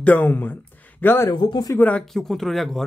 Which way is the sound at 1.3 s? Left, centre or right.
Left.